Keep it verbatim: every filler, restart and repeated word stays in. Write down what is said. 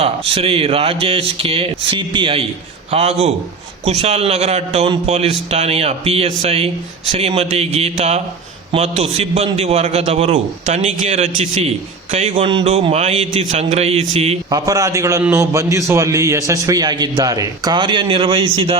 Shri Rajesh K CPI ಹಾಗೂ Kushalnagar town police ಠಾಣೆಯ PSI Shrimati Geetha ಮತ್ತು ಸಿಬ್ಬಂದಿ ವರ್ಗದವರು ತನಿಖೆ ರಚಿಸಿ ಕೈಗೊಂಡು ಮಾಹಿತಿ ಸಂಗ್ರಹಿಸಿ ಅಪರಾಧಿಗಳನ್ನು ಬಂಧಿಸುವಲ್ಲಿ ಯಶಸ್ವಿಯಾಗಿದ್ದಾರೆ. ಕಾರ್ಯನಿರ್ವಹಿಸಿದ.